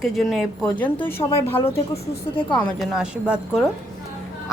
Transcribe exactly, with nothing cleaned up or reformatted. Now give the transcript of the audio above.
জন্য এ পর্যন্ত। সবাই ভালো থেকো, সুস্থ থেকো, আমার জন্য আশীর্বাদ করো।